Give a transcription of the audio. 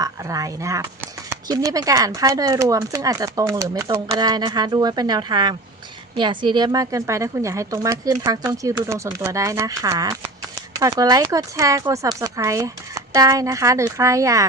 อะไรนะคะ คลิปนี้เป็นการอ่านไพ่โดยรวม ซึ่งอาจจะตรงหรือไม่ตรงก็ได้นะคะ ดูไว้เป็นแนวทาง อย่าซีเรียสมากเกินไปถ้าคุณอยากให้ตรงมากขึ้นทักจองคิวดูดวงส่วนตัวได้นะคะ ฝากกดไลค์กดแชร์กด Subscribe ได้นะคะ หรือใครอยาก